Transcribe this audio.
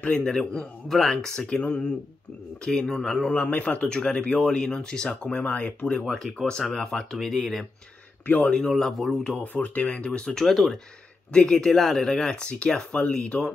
Prendere un Vranckx che non l'ha mai fatto giocare Pioli, non si sa come mai, eppure qualche cosa aveva fatto vedere. Pioli non l'ha voluto fortemente questo giocatore. De Ketelaere, ragazzi, che ha fallito.